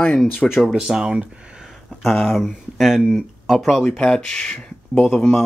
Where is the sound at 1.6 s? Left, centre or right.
Centre.